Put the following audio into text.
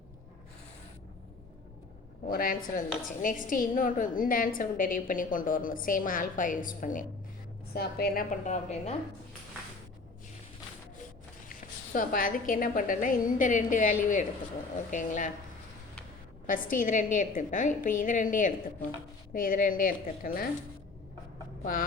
ஒரு ஆன்சர் வந்துச்சு. நெக்ஸ்ட்டு இன்னொரு இந்த ஆன்சருக்கு டெரிவ் பண்ணி கொண்டு வரணும், same alpha use பண்ணி. ஸோ அப்போ என்ன பண்ணுறோம் அப்படின்னா, ஸோ அப்போ அதுக்கு என்ன பண்ணுறோன்னா இந்த ரெண்டு வேல்யூவும் எடுத்துக்குவோம், ஓகேங்களா? ஃபஸ்ட்டு இது ரெண்டையும் எடுத்துக்கிட்டோம். இப்போ இது ரெண்டையும் எடுத்துக்குவோம். இப்போ இது ரெண்டையும் எடுத்துக்கிட்டோன்னா இப்போ.